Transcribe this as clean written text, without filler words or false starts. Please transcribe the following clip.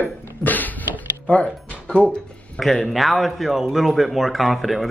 All right, cool. Okay, now I feel a little bit more confident with